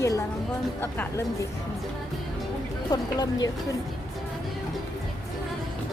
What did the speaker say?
เย็นแล้วนะก็อากาศเริ่มดีขึ้น คนก็เริ่มเยอะขึ้น